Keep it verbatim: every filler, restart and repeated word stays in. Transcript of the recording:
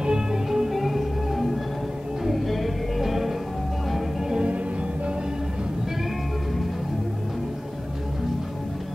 (no speech)